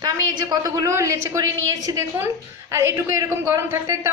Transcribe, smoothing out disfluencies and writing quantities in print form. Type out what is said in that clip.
তো আমি এই যে কতগুলো লেচি করে নিয়েছি দেখুন, আর এটুকু এরকম গরম থাকতে থাকতে।